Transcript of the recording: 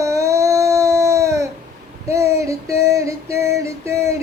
தேடி தேடி தேடி தேடி.